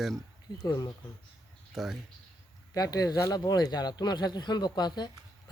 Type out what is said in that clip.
কি করবো এখন? তাই। পেটের জ্বালা বড় জ্বালা। তোমার সাথে সম্পর্ক আছে?